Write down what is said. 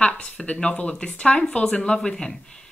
Perhaps for the novel of this time, falls in love with him.